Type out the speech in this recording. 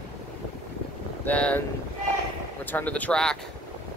Then return to the track.